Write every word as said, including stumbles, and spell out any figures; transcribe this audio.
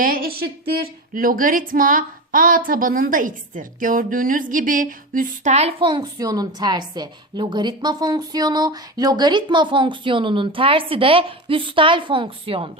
Eşittir logaritma a tabanında x'tir. Gördüğünüz gibi üstel fonksiyonun tersi logaritma fonksiyonu, logaritma fonksiyonunun tersi de üstel fonksiyondur.